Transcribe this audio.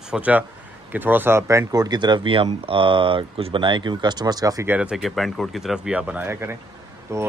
सोचा कि थोड़ा सा पैंट कोट की तरफ भी हम कुछ बनाएं, क्योंकि कस्टमर्स काफ़ी कह रहे थे कि पैंट कोट की तरफ भी आप बनाया करें। तो।